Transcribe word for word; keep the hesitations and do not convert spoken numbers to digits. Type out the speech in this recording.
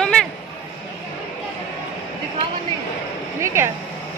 मैं दिखावा नहीं, ठीक है।